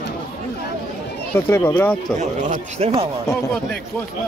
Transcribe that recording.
Šta treba vrata? Šta imamo?